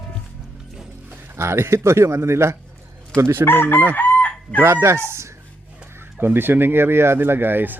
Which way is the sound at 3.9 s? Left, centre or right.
Left.